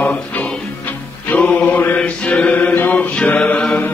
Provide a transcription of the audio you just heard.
Matko, których synów wzięła.